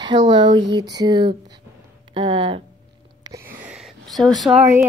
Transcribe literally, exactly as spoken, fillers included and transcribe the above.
Hello, YouTube. Uh, so sorry.